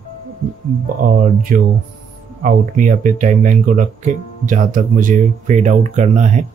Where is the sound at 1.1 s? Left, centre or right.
Right.